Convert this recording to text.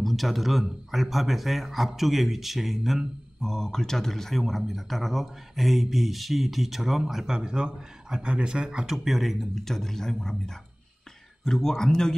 문자들은 알파벳의 앞쪽에 위치해 있는 글자들을 사용을 합니다. 따라서 A, B, C, D처럼 알파벳의 앞쪽 배열에 있는 문자들을 사용을 합니다. 그리고 압력이